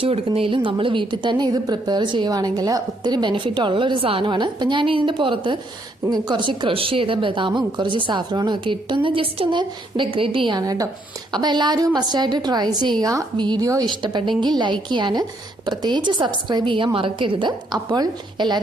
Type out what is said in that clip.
കൊടുക്കുന്നതിലും നമ്മൾ വീട്ടിൽ തന്നെ ഇത് പ്രിപ്പയർ ചെയ്യുവാണെങ്കിൽ ഒത്തിരി ബെനിഫിറ്റ് ഉള്ളൊരു സാധനമാണ്. അപ്പം ഞാൻ ഇതിന്റെ പുറത്ത് കുറച്ച് ക്രഷ് ചെയ്ത ബദാമും കുറച്ച് സാഫ്രോണും ഒക്കെ ഇട്ടൊന്ന് ജസ്റ്റ് ഒന്ന് ഡെക്കറേറ്റ് ചെയ്യാണ് കേട്ടോ. അപ്പോൾ എല്ലാവരും മസ്റ്റായിട്ട് ട്രൈ ചെയ്യുക. വീഡിയോ ഇഷ്ടപ്പെട്ടെങ്കിൽ ലൈക്ക് ചെയ്യാൻ, പ്രത്യേകിച്ച് സബ്സ്ക്രൈബ് ചെയ്യാൻ മറക്കരുത്. അപ്പോൾ എല്ലാവരും.